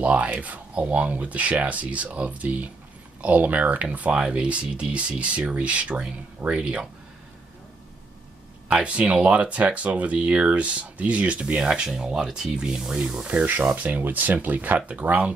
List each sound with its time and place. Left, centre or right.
0.0 s speech: right
8.6 s speech: centre
13.3 s speech: right